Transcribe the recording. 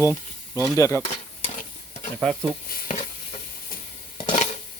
ผมรวมเดือดครับ ให้ผักสุก